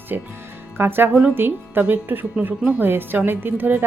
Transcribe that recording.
কাঁচা হলুদই, তবে একটু শুকনো শুকনো হয়ে এসছে। অনেক দিন ধরে।